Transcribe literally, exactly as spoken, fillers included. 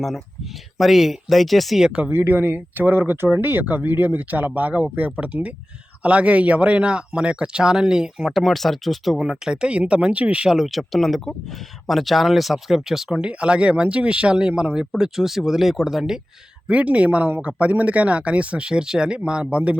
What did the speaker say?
మరి దయచేసి ఈ యొక్క వీడియోని చివరి వరకు చూడండి. ఈ యొక్క వీడియో మీకు చాలా బాగా ఉపయోగపడుతుంది. అలాగే ఎవరైనా మన యొక్క ఛానల్ని మొట్టమొదటిసారి చూస్తూ ఉన్నట్లయితే ఇంత మంచి విషయాలు చెప్తున్నందుకు మన ఛానల్ని సబ్స్క్రైబ్ చేసుకోండి. అలాగే మంచి విషయాల్ని మనం ఎప్పుడు చూసి వదిలేయకూడదండి. వీటిని మనం ఒక పది మందికైనా కనీసం షేర్ చేయాలి. మా బంధు.